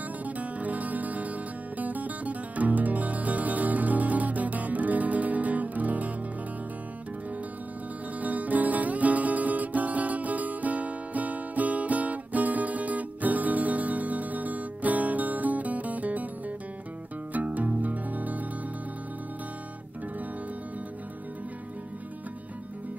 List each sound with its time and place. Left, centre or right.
0.2 s music: right
8.2 s music: right